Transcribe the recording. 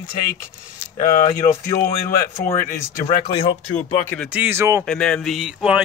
Intake, you know, fuel inlet for it is directly hooked to a bucket of diesel, and then the line